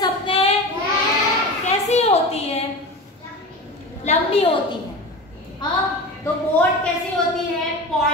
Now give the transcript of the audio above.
सबने? कैसी होती है? लंबी होती है। हाँ, तो बोट कैसी होती है?